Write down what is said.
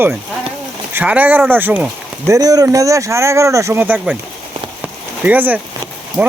11:30টার সময়, দেরি হলো না যে 11:30টার সময় থাকবেন, ঠিক আছে? মনে।